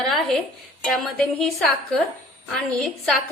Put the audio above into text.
आहे. त्यामध्ये मी ही साखर आणि साखर.